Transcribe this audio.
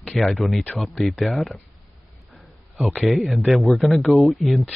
Okay, I don't need to update that. Okay, and then we're going to go into